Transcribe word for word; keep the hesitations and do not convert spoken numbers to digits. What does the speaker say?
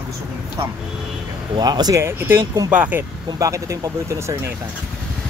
Gusto kong thumb. Wow. O sige, ito yung kung bakit. Kung bakit ito yung paborito ni Sir Nathan.